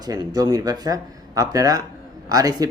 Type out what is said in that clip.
জমির ব্যবসা, আপনারা RAC।